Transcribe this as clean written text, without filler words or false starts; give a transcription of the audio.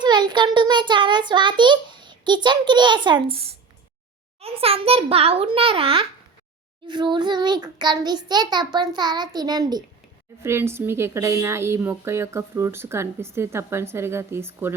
Welcome to my channel Swathi Kitchen Creations. Friends, అందరు బాగున్నారా? ఈ ఫ్రూట్స్ మీకు కనిపిస్తే తప్పనిసరిగా తినండి. ఫ్రెండ్స్, మీకు ఎక్కడైనా ఈ మొక్క యొక్క ఫ్రూట్స్ కనిపిస్తే తప్పనిసరిగా తీసుకోండి.